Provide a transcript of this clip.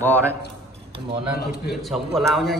Bò đấy. Cái món thịt sống của Lao nhá.